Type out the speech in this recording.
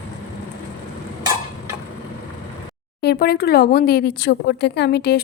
এরপর একটু লবণ দিয়ে দিচ্ছি ওপর থেকে। আমি টেস্ট।